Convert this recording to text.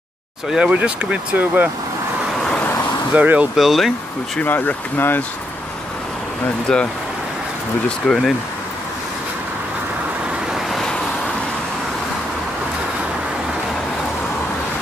So yeah, we're just coming to a very old building, which you might recognise, and we're just going in.